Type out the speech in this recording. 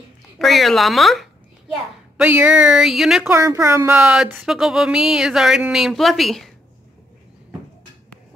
For your llama? Yeah. But your unicorn from Despicable Me is already named Fluffy.